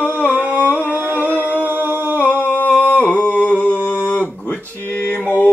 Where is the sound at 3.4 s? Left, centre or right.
Left.